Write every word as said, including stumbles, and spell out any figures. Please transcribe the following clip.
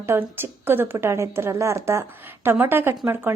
ಒಂದು ಚಿಕ್ಕದು ಪುಟಾಣಿ ಇದ್ದರಲ್ಲ, ಅರ್ಧ ಟೊಮೊಟೊ ಕಟ್ ಮಾಡ್ಕೊಂಡು.